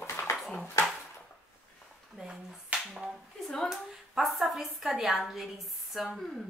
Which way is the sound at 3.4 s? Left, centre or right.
Centre.